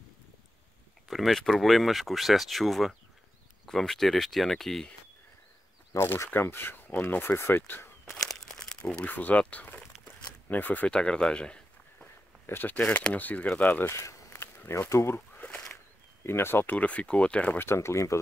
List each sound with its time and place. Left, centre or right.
1.0 s speech: centre
5.9 s speech: left
6.3 s speech: left
8.0 s a sound: centre
8.6 s crumpling: centre
9.0 s speech: left
10.9 s a sound: centre
12.4 s speech: left
12.7 s speech: left
13.8 s a sound: left
14.7 s speech: left
16.3 s speech: left
16.7 s speech: left
17.6 s speech: left